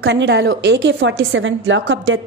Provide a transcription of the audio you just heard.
కన్నడలో AK-47, lockup death.